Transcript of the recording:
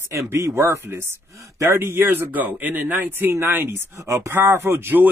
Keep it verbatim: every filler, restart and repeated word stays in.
And be worthless. thirty years ago, in the nineteen nineties, a powerful Jewish